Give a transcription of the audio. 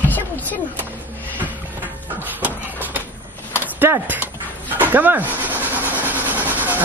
Start. Come on.